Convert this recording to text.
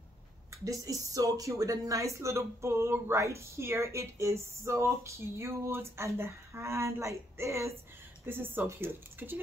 This is so cute with a nice little bow right here. It is so cute. And the hand like this. This is so cute. Could you